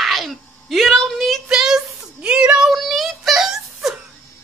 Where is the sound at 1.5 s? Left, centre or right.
Centre.